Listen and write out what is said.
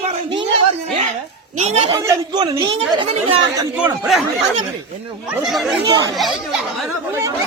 நீங்க நிக்கணும், நீ. நிக்கணும்.